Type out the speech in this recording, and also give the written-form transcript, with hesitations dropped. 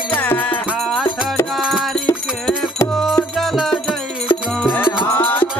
हाथ डारी के खोजल जैती।